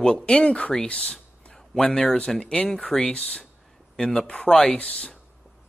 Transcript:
Will increase when there is an increase in the price.